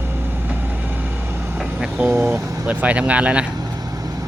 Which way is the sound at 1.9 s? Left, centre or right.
Right.